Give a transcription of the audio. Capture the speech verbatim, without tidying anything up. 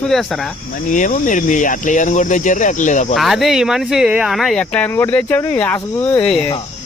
చేస్తారా? మరి ఏమో మీరు మీ అట్లా ఏమని కూడా తెచ్చారు, అట్లా లేదా? అదే ఈ మనిషి అన్న ఎట్లా అని కూడా తెచ్చావు నువ్వు యాసకు.